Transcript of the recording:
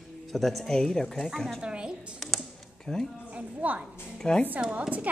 So that's 8, okay. Gotcha. Another 8. Okay. And 1. Okay. So altogether.